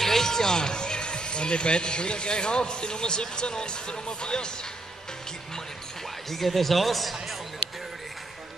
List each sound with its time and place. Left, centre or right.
0.0 s speech: centre
6.3 s speech: centre